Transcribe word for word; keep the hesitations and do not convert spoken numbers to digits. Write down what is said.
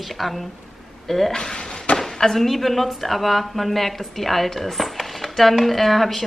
An. Äh. Also nie benutzt, aber man merkt, dass die alt ist. Dann äh, habe ich hier